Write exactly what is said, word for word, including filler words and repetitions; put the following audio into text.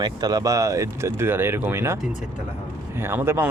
একতলা বা দুতলা এরকমই না? তিন চারতলা। হ্যাঁ, আমাদের।